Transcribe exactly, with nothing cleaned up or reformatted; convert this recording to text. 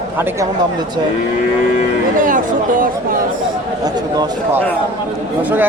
হাটে কেমন দাম দিচ্ছে? একশো দশ পাঁচ। একশো দশ পাঁচ। দর্শক।